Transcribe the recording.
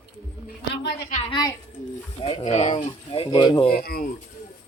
มาค่อยจะขายให้ เบอร์โทร